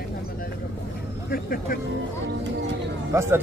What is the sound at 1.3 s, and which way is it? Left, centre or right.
Speech, left.